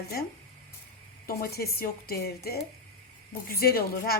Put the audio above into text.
Domates yoktu evde. Bu güzel olur. Hem